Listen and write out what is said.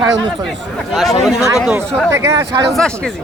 39.5। আর সর্বনিম্ন কত? 100 টাকা 49 কেজি।